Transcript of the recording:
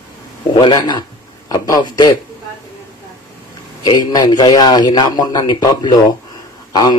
Wala na. Above death. Amen. Kaya hinamon na ni Pablo ang